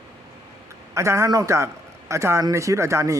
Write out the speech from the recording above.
อาจารย์ท่านนอกจากอาจารย์ในชีวิตอาจารย์นี่